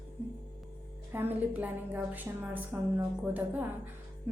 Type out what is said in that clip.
Family planning operation ಮಾಡಿಸ್ಕೊಂಡು ಹೋದಾಗ.